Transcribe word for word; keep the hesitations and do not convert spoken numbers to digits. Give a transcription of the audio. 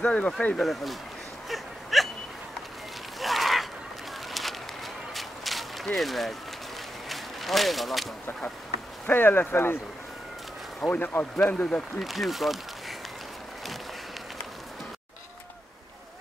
Előbb a fejbe lefelé. Tényleg. Hasonlaton hát. Fejjel lefelé. Ahogy nem, a bendődet ki, kiukad.